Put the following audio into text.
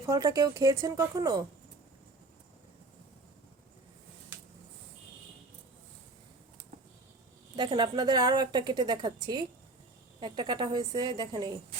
ফলটা কেউ খেয়েছেন কখনো? দেখেন আপনাদের আরও একটা কেটে দেখাচ্ছি। একটা কাটা হয়েছে, দেখেন এই।